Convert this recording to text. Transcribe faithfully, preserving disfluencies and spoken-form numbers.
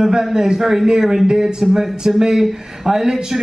Event that is very near and dear to me. To me. I literally.